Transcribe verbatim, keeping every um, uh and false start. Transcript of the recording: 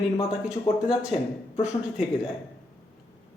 নির্মাতা কিছু করতে যাচ্ছেন? প্রশ্নটি থেকে যায়।